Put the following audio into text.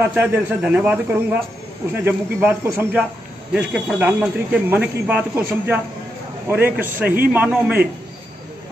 तहे दिल से धन्यवाद करूंगा। उसने जम्मू की बात को समझा, देश के प्रधानमंत्री के मन की बात को समझा और एक सही मानों में।